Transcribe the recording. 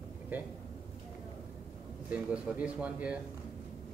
Okay, same goes for this one here.